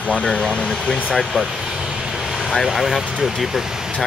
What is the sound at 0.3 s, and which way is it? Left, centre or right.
Speech, left.